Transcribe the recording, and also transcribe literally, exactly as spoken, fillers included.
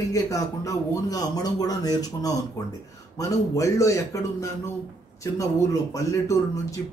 కాకుండా ఓన్గా అమ్మడం కూడా నేర్చుకున్నాం అనుకోండి, మనం వరల్డ్లో ఎక్కడున్నాను, చిన్న ఊర్లో పల్లెటూరు నుంచి.